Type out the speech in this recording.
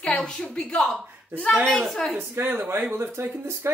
Scale should be gone. Does that make sense? The scale away will have taken the scale.